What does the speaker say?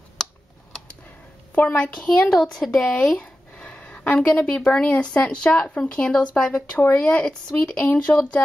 For my candle today, I'm going to be burning a scent shot from Candles by Victoria. It's Sweet Angel.